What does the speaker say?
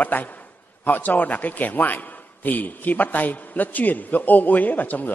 Bắt tay. Họ cho là cái kẻ ngoại thì khi bắt tay nó truyền cái ô uế vào trong người.